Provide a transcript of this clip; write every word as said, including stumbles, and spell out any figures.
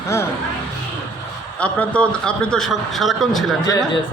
হ্যাঁ, আপনার তো আপনি তো স- সারাক্ষণ ছিলেন, তাই না? জি।